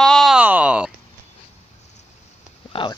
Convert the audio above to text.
Wow.